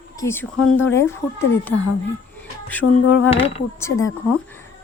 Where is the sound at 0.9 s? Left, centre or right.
Centre.